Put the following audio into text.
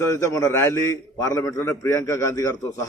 అయితే మన ర్యాలీ పార్లమెంట్లోనే ప్రియాంక గాంధీ గారితో సహా.